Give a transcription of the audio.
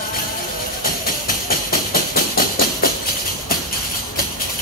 (no speech)